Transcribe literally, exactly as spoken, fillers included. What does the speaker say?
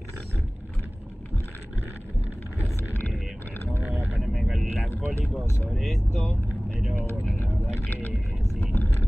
Así que bueno, no voy a ponerme melancólico sobre esto, pero bueno, la verdad que sí.